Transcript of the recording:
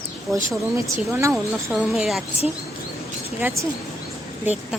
ওই শোরুমে ছিল না, অন্য শোরুমে যাচ্ছি, ঠিক আছে, দেখতে।